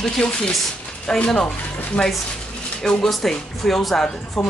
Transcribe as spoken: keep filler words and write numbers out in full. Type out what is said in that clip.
Do que eu fiz. Ainda não, mas eu gostei, fui ousada. Fomos.